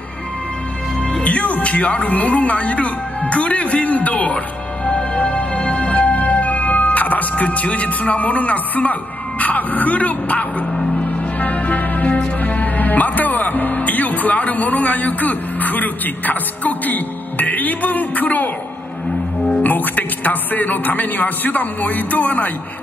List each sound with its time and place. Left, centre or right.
1.1 s speech: left
4.8 s music: left
9.4 s speech: left
11.0 s music: left
12.4 s speech: left
19.5 s speech: left